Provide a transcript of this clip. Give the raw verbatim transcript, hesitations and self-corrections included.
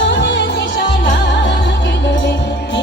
दिशा लागेल रे.